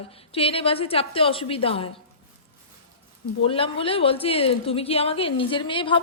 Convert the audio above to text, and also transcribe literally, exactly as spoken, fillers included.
ট্রেনে বাসে চাপতে অসুবিধা হয়। বললাম বলে বলছে তুমি কি আমাকে নিজের মেয়ে ভাবো?